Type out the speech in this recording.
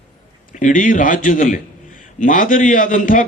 ಇಡೀ ರಾಜ್ಯದಲ್ಲಿ ಮಾದರಿಯಾದಂಥ.